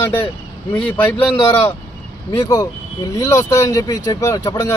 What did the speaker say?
అంటే మీ pipe line ద్వారా మీకు నీళ్ళు వస్తాయని చెప్పడం.